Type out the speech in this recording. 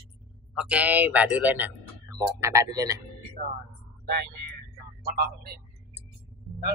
Ok, và đưa lên nè. 1, 2, 3, đưa lên nè. Rồi, đây nha. Rồi, quanh bao đi.